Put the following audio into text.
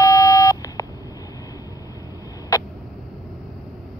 (no speech)